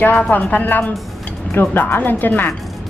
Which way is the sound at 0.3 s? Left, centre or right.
Left.